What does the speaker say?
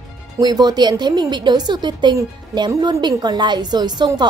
Ngụy Vô Tiện thấy mình bị đối xử tuyệt tình, ném luôn bình còn lại rồi xông vào.